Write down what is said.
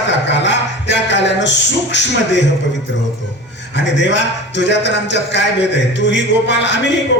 काला, त्या काल्यानं सूक्ष्म देह पवित्र होतो. आणि देवा, तुझ्यात आणि आमच्यात काय भेद आहे? तूही गोपाल, आम्हीही गोपाल.